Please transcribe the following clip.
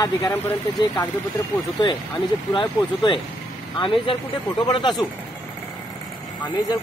अधिकाऱ्यांपर्यंत जे कागदपत्र पोहोचवतोय, आम्ही जे पुरावे पोहोचवतोय, आम्ही जर कुठे खोटं बोलत असू, आम्ही जर